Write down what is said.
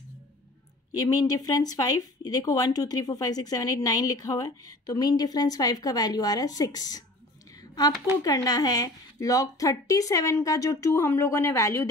ये mean difference 5, ये देखो 1 2 3 4 5 6 7 8 9 लिखा हुआ है, तो मीन डिफरेंस 5 का वैल्यू आ रहा है 6। आपको करना है log 37 का जो 2 हम लोगों ने वैल्यू।